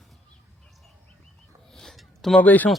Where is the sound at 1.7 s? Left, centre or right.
Centre.